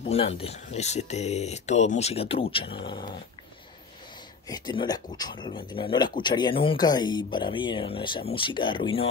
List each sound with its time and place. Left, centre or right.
0.0 s speech: left
4.5 s speech: centre